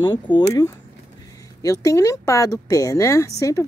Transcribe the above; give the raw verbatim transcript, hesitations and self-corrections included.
Não colho. Eu tenho limpado o pé, né? Sempre.